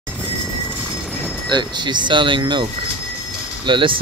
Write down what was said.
Look, she's selling milk. Look, listen.